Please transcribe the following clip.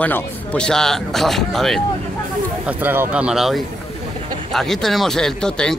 Bueno, pues a ver, has tragado cámara hoy. Aquí tenemos el tótem.